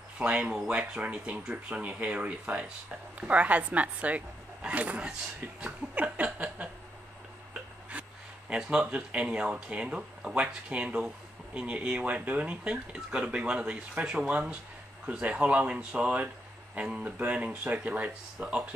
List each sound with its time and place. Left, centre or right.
0.2 s a woman's voice: centre
5.6 s chuckle: centre
7.9 s a sound: centre
8.5 s a woman's voice: centre